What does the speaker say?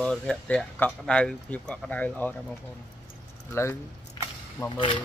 រាក់ទាក់កក់ក្ដៅភាពកក់ក្ដៅល្អណាស់បងប្អូនឥឡូវមកមើល។